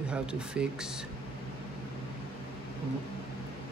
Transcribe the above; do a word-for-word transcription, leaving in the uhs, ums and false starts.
How to fix.